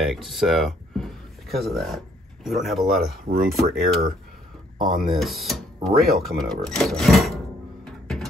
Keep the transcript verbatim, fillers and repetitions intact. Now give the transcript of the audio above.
So because of that, we don't have a lot of room for error on this rail coming over. So.